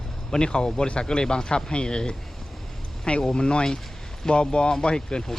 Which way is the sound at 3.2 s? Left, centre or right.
Left.